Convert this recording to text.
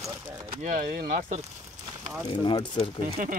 ఇది not sir. Not sir.